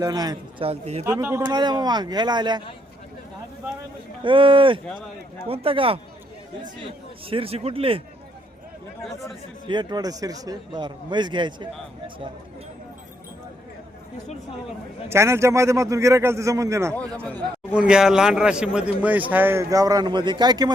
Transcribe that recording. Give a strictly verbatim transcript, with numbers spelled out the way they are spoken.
नाही, चालते. हे तुम्ही कुठून आल्या मामा घ्यायला आल्या? ए, कोणतं गाव? शिरशी. कुठली? पेटवाड शिरशी. बर, म्हैस घ्यायची. चॅनलच्या माध्यमातून गिरायकाला जमून देणार. बघून घ्या, लहान राशीमध्ये म्हैस आहे गावरानमध्ये. काय किंमत?